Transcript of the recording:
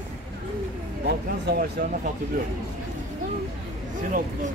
Balkan Savaşları'na katılıyor. Sinoplu.